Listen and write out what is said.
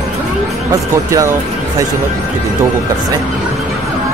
まずこちらの最初の一手で銅獄からですね。